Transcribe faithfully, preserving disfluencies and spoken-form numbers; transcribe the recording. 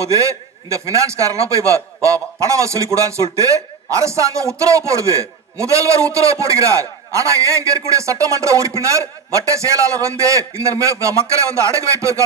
இந்த பினான்ஸ்காரன் போய் வ- வ- பணம் வசூலி கூடாதுன்னு சொல்லிட்டு அரசாங்கம் உத்தரவு போடுது, முதல்வர் உத்தரவு போடுகிறார். ஆனா ஏன் இங்க இருக்கக்கூடிய சட்டமன்ற உறுப்பினர், வட்ட செயலாளர் வந்து இந்த மே- மக்களை வந்து அடகு வைப்பதற்கான